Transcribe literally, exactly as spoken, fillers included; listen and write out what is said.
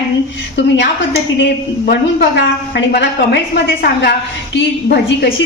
नाही. तुम्ही या पद्धतीने बनवून बघा आणि मला कमेंट्समध्ये सांगा की भजी कशी.